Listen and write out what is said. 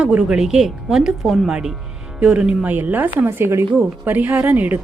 ಗುರುಗಳಿಗೆ ಒಂದು ಫೋನ್ ಮಾಡಿ. ಇವರು ನಿಮ್ಮ ಎಲ್ಲ ಸಮಸ್ಯೆಗಳಿಗೂ ಪರಿಹಾರ ನೀಡುತ್ತಾರೆ.